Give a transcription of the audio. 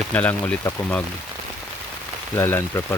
Na lang ulit ako mag land preparation.